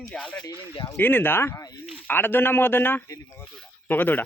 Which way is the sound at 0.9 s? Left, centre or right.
Left.